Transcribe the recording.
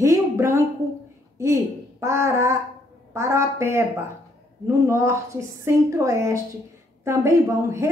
Rio Branco e Paraopeba, no norte e centro-oeste, também vão